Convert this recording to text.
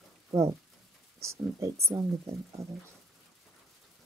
Well, some takes longer than others.